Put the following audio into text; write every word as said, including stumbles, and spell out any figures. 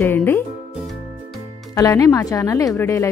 చేయండి. అలానే మా channel everyday life.